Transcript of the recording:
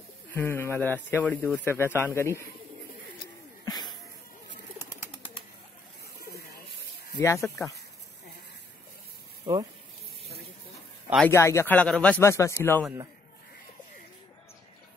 मद्रासिया बड़ी दूर से पहचान करी। रियासत का ओ आ गया, खड़ा करो, बस बस बस, हिलाओ मत ना।